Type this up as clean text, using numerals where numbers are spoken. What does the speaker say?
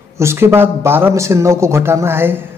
उसके बाद 12 में से 9 को घटाना है।